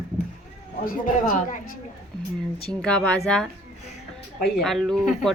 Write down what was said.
অল্প করে ভাত। ঝিঙ্গা ভাজা, আলু।